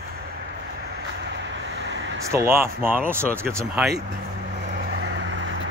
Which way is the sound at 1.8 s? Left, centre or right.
Right.